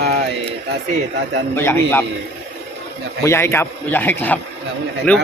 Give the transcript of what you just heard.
ไอ้ตาซี่ตาจัน บ่อยากให้กลับ บ่อยากให้กลับ บ่อยากให้กลับ เออบ่อยากให้ หรือ